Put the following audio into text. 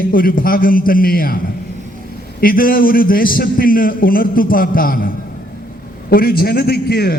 ഒരു ഭാഗം തന്നെയാണ്. ഇത് ഒരു ദേശത്തിന് ഉണർത്തുപാട്ടാണ്, ഒരു ജനതയ്ക്ക്.